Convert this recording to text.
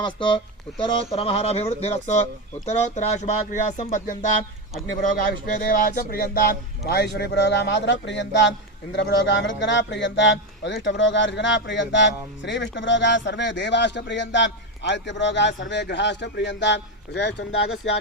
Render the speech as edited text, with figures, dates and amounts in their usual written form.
అస్తు ఉత్తరోత్తరమహరభివృద్ధిరస్తు ఉత్తరోత్తరా శుభాక్రియా సంపద్యంతాం అగ్నిపురోగా విశ్వే దేవాచ ప్రియంతాం వాయుశ్వరి పురోగా Mataram ప్రియంతాం ఇంద్రపురోగా మృద్గణ ప్రియంతాం Vasishtha పురోగా ర్జుగణ ప్రియంతాం Shri Vishnu పురోగా survey దేవాశ్చ ప్రియంతాం Aditya పురోగా survey గ్రహాశ్చ ప్రియంతాం విశేషందాగస్య.